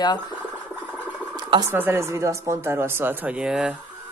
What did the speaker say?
Azt az előző videó az pont arról szólt, hogy